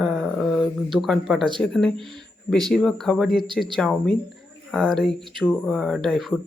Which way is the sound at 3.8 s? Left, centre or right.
Centre.